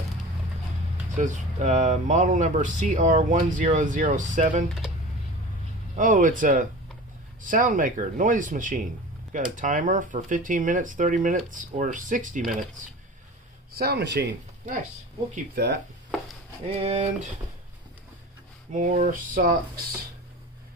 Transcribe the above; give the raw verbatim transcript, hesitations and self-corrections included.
It says uh, model number C R one zero zero seven. Oh, it's a sound maker, noise machine. Got a timer for fifteen minutes, thirty minutes, or sixty minutes. Sound machine. Nice. We'll keep that. And more socks.